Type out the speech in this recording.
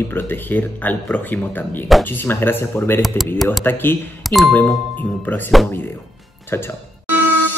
Y proteger al prójimo también. Muchísimas gracias por ver este video hasta aquí y nos vemos en un próximo video. Chao, chao.